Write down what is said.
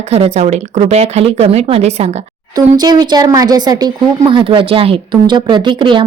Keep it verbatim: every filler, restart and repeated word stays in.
खरंच आवडेल. कृपया खाली कमेंटमध्ये सांगा. तुमचे विचार माझ्यासाठी खूप महत्त्वाचे आहेत. तुमच्या प्रतिक्रिया.